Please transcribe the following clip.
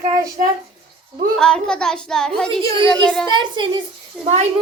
Arkadaşlar bu Arkadaşlar hadi videoyu şuralara isterseniz maymun.